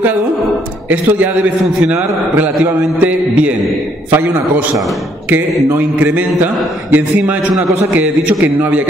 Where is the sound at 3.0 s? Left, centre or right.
Right.